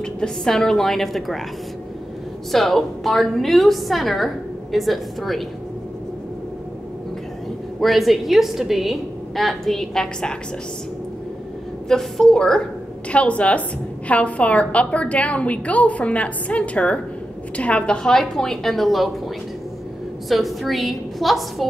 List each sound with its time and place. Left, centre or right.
0.0 s a woman's voice: centre
2.5 s a woman's voice: centre
7.8 s a woman's voice: centre
11.9 s a woman's voice: centre
13.1 s a woman's voice: left; by 21.6 s centre